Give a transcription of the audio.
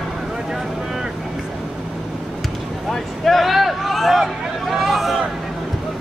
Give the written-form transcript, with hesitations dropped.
Nice step!